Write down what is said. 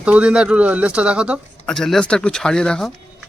তো দিন একটু লেজটা দেখাও তো। আচ্ছা, লেজটা একটু ছাড়িয়ে দেখাও।